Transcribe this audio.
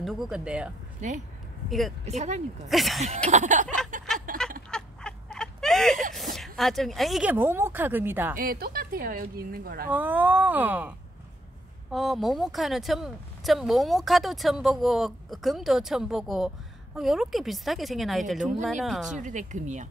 누구 건데요? 네? 이거 사장님 거예요. 아, 좀, 이게 모모카 금이다. 네, 똑같아요. 여기 있는 거랑. 네. 모모카는 처음 모모카도 처음 보고 금도 처음 보고 요렇게 비슷하게 생긴 아이들 너무 많아. 비추리대 금이요.